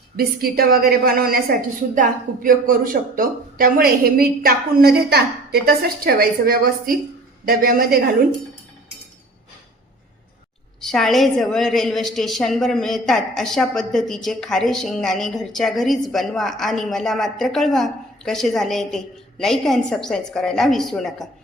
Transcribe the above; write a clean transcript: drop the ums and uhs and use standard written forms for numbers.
बिस्किटं वगैरे बनवण्यासाठी सुद्धा उपयोग करू शकतो. त्यामुळे हे मीठ टाकून न देता ते तसंच ठेवायचं व्यवस्थित डब्यामध्ये घालून. शाळेजवळ, रेल्वे स्टेशनवर मिळतात अशा पद्धतीचे खारे शेंगदाणे घरच्या घरीच बनवा आणि मला मात्र कळवा कसे झाले ते. Like and subscribe करायला विसरू नका.